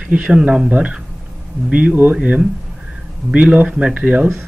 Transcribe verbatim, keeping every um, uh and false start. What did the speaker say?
Number, B O M, bill of materials.